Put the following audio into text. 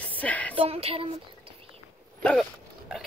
Don't tell them about the view. Oh, okay.